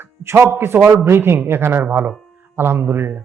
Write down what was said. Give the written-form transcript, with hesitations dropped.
সব কিছু all breathing এখানের ভালো, আলহামদুলিল্লাহ।